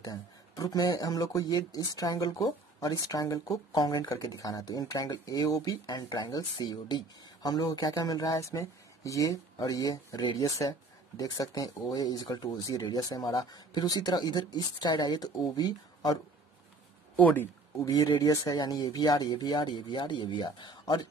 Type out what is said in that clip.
Proof में हम लोग को ये इस ट्रायंगल को और इस ट्रायंगल को कॉन्ग्रुएंट करके दिखाना है। तो in triangle AOB and triangle COD हम लोग को क्या क्या मिल रहा है इसमें, ये और ये रेडियस है, देख सकते हैं OA is equal to OC radius है हमारा। फिर उसी तरह इधर इस साइड आइए तो OB और OD, वो भी रेडियस है, यानी ये भी आर, ये भी आर, ये भी आर, ये भी आर. और।